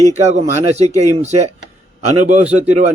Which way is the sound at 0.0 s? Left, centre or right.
Right.